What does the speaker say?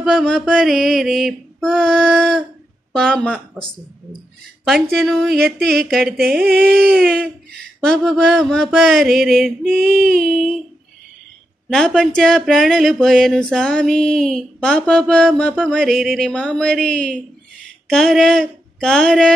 ప మ ప రే రే ప ప మ వస్తుంది. పంచెను ఎత్తి కడితే ప ప ప మ ప రే రే నీ నా పంచ ప్రాణాలు పోయెను సామి పాప ప మ ప మ రే రే రే మామరి కార కార.